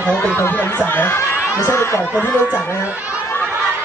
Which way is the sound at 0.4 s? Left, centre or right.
Left.